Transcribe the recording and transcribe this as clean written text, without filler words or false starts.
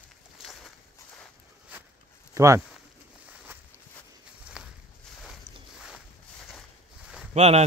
Come on. Come on.